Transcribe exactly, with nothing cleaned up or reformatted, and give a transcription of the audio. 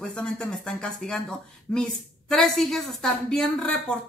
Supuestamente me están castigando. Mis tres hijas están bien reportadas.